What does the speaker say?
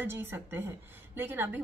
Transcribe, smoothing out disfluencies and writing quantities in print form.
जी सकते हैं, लेकिन अभी।